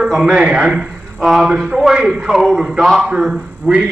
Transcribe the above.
A Man. The story is told of Dr.